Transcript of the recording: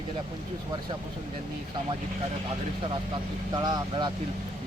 गेल्या 25 वर्षापासून ज्यांनी सामाजिक कार्यात अग्रेसर असतात, एक तळागाळातील.